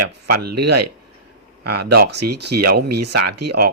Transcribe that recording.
บฟันเลื่อย ดอกสีเขียวมีสารที่ออก